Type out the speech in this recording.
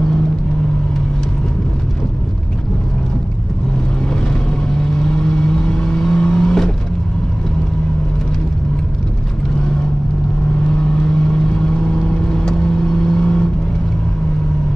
(no speech)